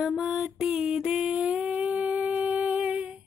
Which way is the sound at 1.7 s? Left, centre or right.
Right.